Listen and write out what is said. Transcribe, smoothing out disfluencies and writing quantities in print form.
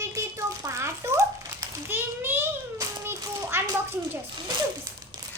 వీటితో పాటు దీన్ని మీకు అన్బాక్సింగ్ చేసుకుంటూ చూపిస్తాను.